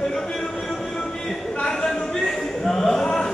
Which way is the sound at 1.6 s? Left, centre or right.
Centre.